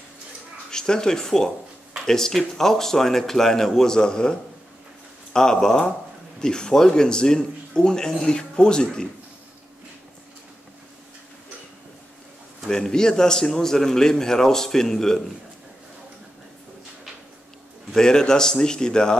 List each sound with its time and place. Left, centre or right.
0.7 s a man's voice: centre
12.6 s a man's voice: centre
17.9 s a man's voice: centre